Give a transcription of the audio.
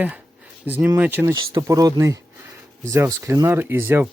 З Німеччини чистопородний. Взяв склінар і взяв.